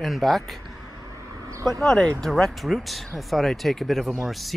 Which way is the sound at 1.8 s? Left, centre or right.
Centre.